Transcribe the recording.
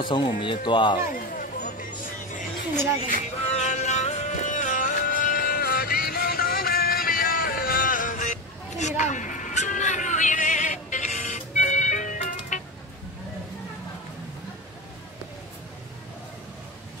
ဆုံးကို မရသွားဘူး။